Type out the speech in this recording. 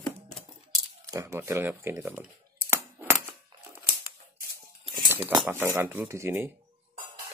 Nah, modelnya begini teman. Kita pasangkan dulu di sini.